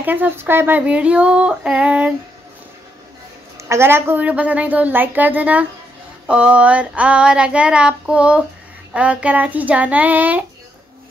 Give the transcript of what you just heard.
And subscribe my video and अगर आपको video पसंद आई तो लाइक कर देना। और अगर आपको कराची जाना है।